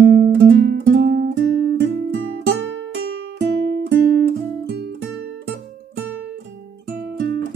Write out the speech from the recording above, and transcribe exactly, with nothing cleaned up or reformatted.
(no speech)